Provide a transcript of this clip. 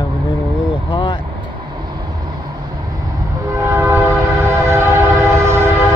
Coming in a little hot.